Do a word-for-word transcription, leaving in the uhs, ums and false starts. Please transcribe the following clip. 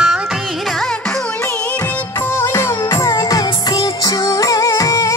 ആതിരാക്കുളിരിൽ പോലും മനസ്സിൽ ചൂട്.